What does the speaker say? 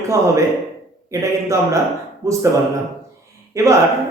হবে, এটা কিন্তু আমরা বুঝতে পারলাম। এবার।